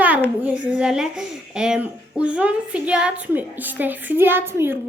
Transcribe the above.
Bugün sizlerle uzun video atmıyor, işte video atmıyorum.